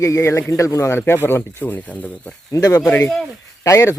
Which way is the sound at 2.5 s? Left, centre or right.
Left.